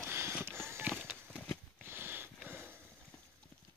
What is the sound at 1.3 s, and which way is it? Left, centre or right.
Horse, centre.